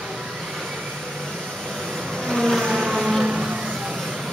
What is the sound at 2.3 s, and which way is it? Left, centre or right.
Vehicle, centre.